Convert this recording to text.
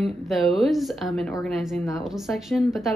Those and organizing that little section, but that